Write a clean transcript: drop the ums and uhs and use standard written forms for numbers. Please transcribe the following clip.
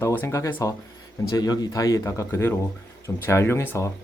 생각해서 현재 여기 다이에다가 그대로 좀 재활용해서.